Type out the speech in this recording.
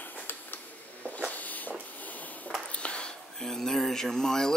And there's your mileage.